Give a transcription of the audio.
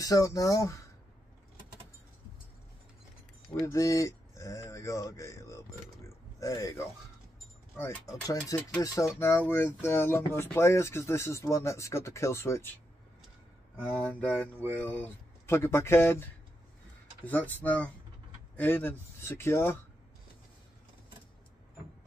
This out now with the, there we go, I'll get you a little bit of view. There you go. Right, I'll try and take this out now with long nose pliers, because this is the one that's got the kill switch. And then we'll plug it back in, because that's now in and secure.